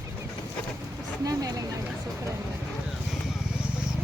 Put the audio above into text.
Krishna Melangad super.